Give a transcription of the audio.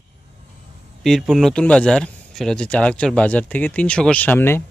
পীরপুর নতুন বাজার, সেটা হচ্ছে চালাকচর বাজার থেকে 300 গজ সামনে।